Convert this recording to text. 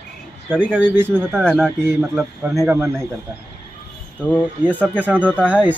कभी कभी बीच में होता है ना कि मतलब पढ़ने का मन नहीं करता है, तो ये सबके साथ होता है।